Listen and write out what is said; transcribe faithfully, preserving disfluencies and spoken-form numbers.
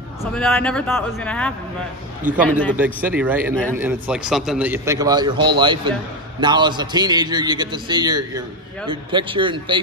Something that I never thought was gonna happen, but You come into the big city, right? And, Yeah. and, and it's like something that you think about your whole life. And Yeah. now as a teenager, you get to see your, your, Yep. your picture and face.